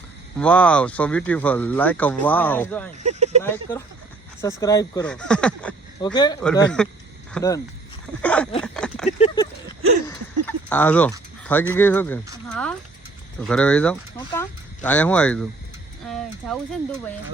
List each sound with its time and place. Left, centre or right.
0.3 s speech: centre
3.0 s speech: right
3.4 s speech: centre
6.6 s speech: centre
9.0 s a sound: centre
10.1 s speech: centre
13.4 s speech: centre